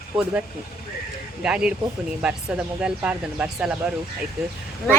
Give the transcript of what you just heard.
ಪೋದು ಬರ್ಪುನಿ. ಗಾಡಿಡ್ ಪೋಪುನಿ. ಬರ್ಸದ ಮೊಗಲ್ ಪಾರ್ದನ ಬರ್ಸಲ ಬರು ಐಕ್.